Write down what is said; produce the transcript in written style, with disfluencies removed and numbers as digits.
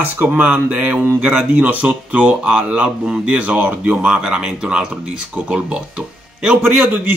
Last Command è un gradino sotto all'album di esordio, ma veramente un altro disco col botto. È un periodo di